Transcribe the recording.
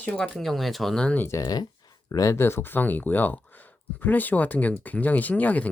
플래시오 같은 경우에 저는 이제 레드 속성이고요. 플래시오 같은 경우 굉장히 신기하게.